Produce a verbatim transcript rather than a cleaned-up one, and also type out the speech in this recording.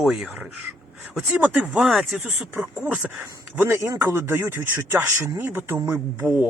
Проіграш. Оці мотивації, ці суперкурси, вони інколи дають відчуття, що нібито ми Бог.